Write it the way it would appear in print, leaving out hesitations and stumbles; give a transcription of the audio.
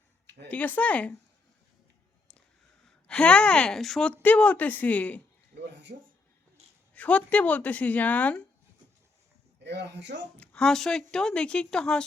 ঠিক আছে? হ্যাঁ, সত্যি বলতেছি, সত্যি বলতেছি জান। এবার হাসো। হাসো একটু দেখি, একটু হাসো।